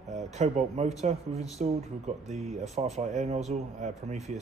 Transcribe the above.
Kobalt motor we've installed. We've got the Firefly air nozzle, Prometheus.